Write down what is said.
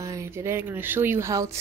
Today I'm going to show you how